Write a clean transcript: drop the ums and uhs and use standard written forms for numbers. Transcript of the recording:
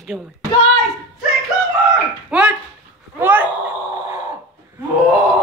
Doing? Guys, take cover! What? What?